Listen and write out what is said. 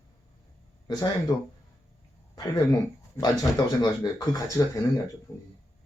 사장님도 800만 많지 않다고 생각하시는데 그 가치가 되느냐죠, 돈이.